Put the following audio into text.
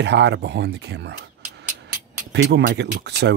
Harder behind the camera. People make it look so